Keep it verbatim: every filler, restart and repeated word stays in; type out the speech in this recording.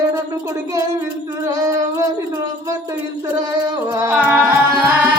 నన్ను కొడుకే పిలుతురా, నిన్ను అమ్మంట పిలుతురా.